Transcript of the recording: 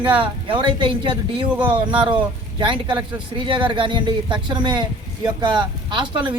ఎవరైతే ఇన్ఛార్జ్ డిఈఓగా ఉన్నారో joint collector Sreeja గారు కానివ్వండి, తక్షణమే ఈ యొక్క హాస్టల్ని.